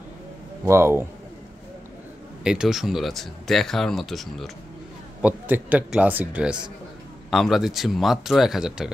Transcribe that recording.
Wow, এটাও সুন্দর আছে, দেখার মতো সুন্দর। প্রত্যেকটা ক্লাসিক ড্রেস আমরা দিচ্ছি মাত্র 1000 টাকা।